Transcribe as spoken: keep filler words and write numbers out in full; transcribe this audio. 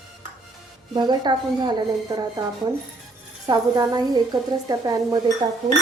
भगर टाकून झाल्यानंतर आता आपण साबुदाणाही एकत्रच त्या पॅनमध्ये टाकून.